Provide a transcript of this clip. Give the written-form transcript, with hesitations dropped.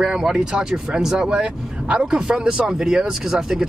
Why do you talk to your friends that way? I don't confront this on videos because I think